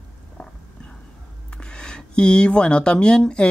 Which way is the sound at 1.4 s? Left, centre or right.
Left.